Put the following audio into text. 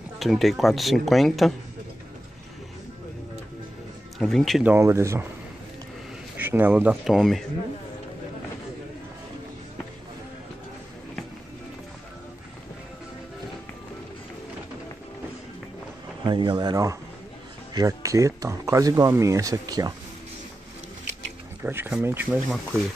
34,50. 20 dólares, ó. Chinelo da Tommy. Aí, galera, ó. Jaqueta, ó, quase igual a minha, essa aqui, ó. Praticamente a mesma coisa.